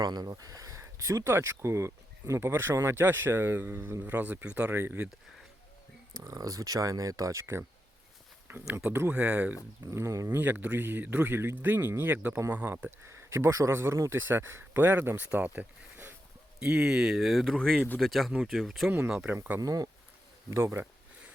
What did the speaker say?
Поранено. Цю тачку, ну, по-перше, вона тяжча в рази півтори від звичайної тачки. По-друге, ну, ніяк другій людині ніяк допомагати. Хіба що розвернутися передом стати, і другий буде тягнути в цьому напрямку, ну, добре.